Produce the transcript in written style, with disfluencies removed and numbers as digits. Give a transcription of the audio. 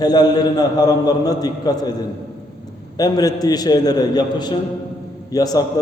Helallerine, haramlarına dikkat edin. Emrettiği şeylere yapışın, yasakları.